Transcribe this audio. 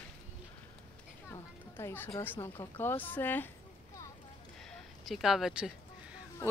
O, tutaj już rosną kokosy. Ciekawe, czy